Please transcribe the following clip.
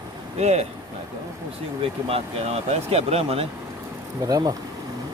É, mas eu não consigo ver que marca é não, mas parece que é Brahma, né? Brahma?